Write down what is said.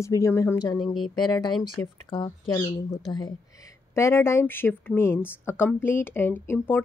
इस वीडियो में हम जानेंगे पैराडाइम शिफ्ट का क्या मीनिंग होता है। Paradigm shift means a complete and important।